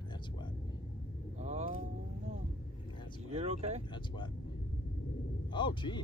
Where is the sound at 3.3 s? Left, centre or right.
Right.